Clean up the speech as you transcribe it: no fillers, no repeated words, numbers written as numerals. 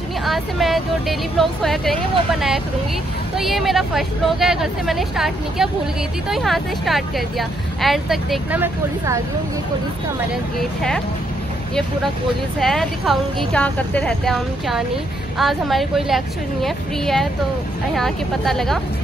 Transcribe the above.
आज से मैं जो डेली व्लॉग्स होया करेंगे वो बनाया करूँगी। तो ये मेरा फर्स्ट व्लॉग है, घर से मैंने स्टार्ट नहीं किया, भूल गई थी, तो यहाँ से स्टार्ट कर दिया। एंड तक देखना। मैं कॉलेज आ गई हूँ, ये कॉलेज का हमारा गेट है, ये पूरा कॉलेज है। दिखाऊंगी क्या करते रहते हैं हम क्या नहीं। आज हमारे कोई लेक्चर नहीं है, फ्री है, तो यहाँ के पता लगा।